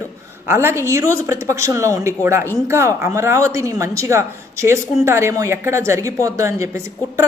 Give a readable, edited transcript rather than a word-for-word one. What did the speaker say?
అలాగే ఈరోజు ప్రతిపక్షంలో ఉండి కూడా ఇంకా అమరావతిని మంచిగా చేసుకుంటారేమో, ఎక్కడ జరిగిపోద్దో అని చెప్పేసి కుట్ర.